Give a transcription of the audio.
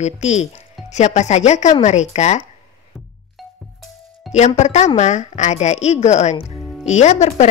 Beauty. Siapa sajakah mereka? Yang pertama ada Lee Go-eun. Ia berperan